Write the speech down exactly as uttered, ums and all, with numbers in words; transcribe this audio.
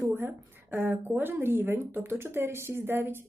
Друге, е, кожен рівень, тобто чотири, шість, дев'ять.